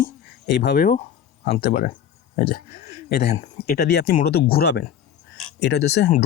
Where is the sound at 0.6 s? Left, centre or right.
Left.